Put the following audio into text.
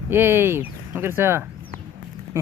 એ શું કરશો?